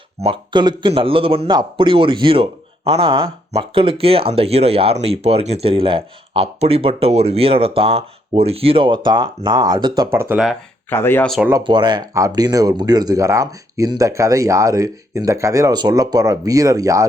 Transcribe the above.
மக்களுக்கு நல்லது பண்ண அப்படி ஒரு ஹீரோ. ஆனால் மக்களுக்கே அந்த ஹீரோ யாருன்னு இப்போ வரைக்கும் தெரியல. அப்படிப்பட்ட ஒரு வீரரை தான், ஒரு ஹீரோவை தான் நான் அடுத்த படத்தில் கதையாக சொல்ல போகிறேன் அப்படின்னு ஒரு முடிவு எடுத்துக்கிறான். இந்த கதை யார், இந்த கதையில் அவர் சொல்ல போகிற வீரர் யார்?